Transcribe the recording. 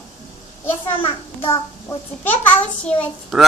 Я сама. Да, у тебя получилось.